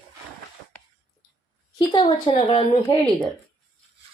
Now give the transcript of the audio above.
ಹಿತವಚನಗಳನ್ನು ಹೇಳಿದರು.